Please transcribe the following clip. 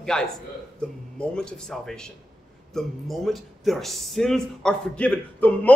Guys, the moment of salvation, the moment that our sins are forgiven, the